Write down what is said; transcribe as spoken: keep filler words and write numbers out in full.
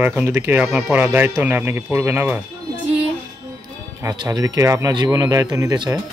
এখন যদি কেউ আপনার পড়ার দায়িত্ব নেয়, আপনি কি পড়বেন আবার? জি। আচ্ছা, যদি কেউ আপনার জীবনের দায়িত্ব নিতে চায়?